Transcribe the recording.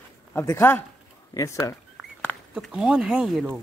अब देखा? Yes sir. तो कौन है ये लोग?